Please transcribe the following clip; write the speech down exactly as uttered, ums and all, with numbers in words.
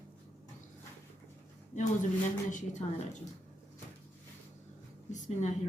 Euzubillahimineşşeytanirracim. Bismillahirrahmanirrahim.